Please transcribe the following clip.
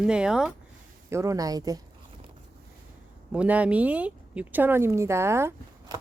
좋네요. 요런 아이들. 모나미 6,000원입니다.